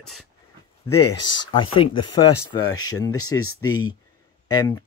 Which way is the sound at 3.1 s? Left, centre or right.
Left.